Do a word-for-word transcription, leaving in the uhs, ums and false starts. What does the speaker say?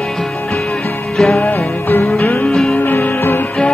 Jai Guru.